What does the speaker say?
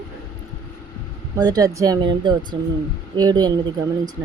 మొదటి అధ్యాయం 8వ వచనం 7, 8 గమనించిన.